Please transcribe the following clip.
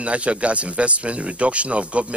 Natural gas investment, reduction of government.